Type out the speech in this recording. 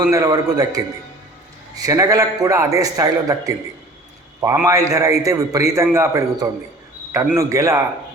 వరకు దక్కింది. శనగలకు కూడా అదే స్థాయిలో దక్కింది. పామాయిల్ ధర అయితే విపరీతంగా పెరుగుతోంది. టన్ను గెల.